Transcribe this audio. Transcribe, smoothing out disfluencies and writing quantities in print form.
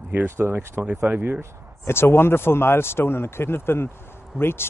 Here's to the next 25 years. It's a wonderful milestone and it couldn't have been reached.